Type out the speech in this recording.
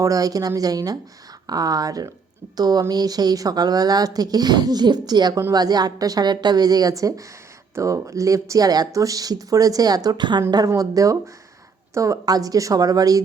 শহরে হয় কিনা আমি জানি না। আর তো আমি সেই সকালবেলা থেকে লেপছি, এখন বাজে 8টা 8:30 বেজে গেছে। তো লেপছি, আর এত শীত পড়েছে, এত ঠান্ডার মধ্যেও। তো আজকে সবার বাড়ি।